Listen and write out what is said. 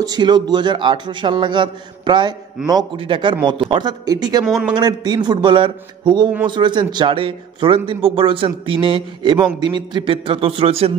ছিল 2018 সাল নাগাদ প্রায় 9 কোটি টাকার মতো। অর্থাৎ এটিকে মোহনবাগানের 3 ফুটবলার হুগো বুমোস রয়েছেন 4-এ, ফ্লোরেন্তিন পোগবা রয়েছেন 3-এ এবং দিমিত্রি পেত্রাতোস রয়েছেন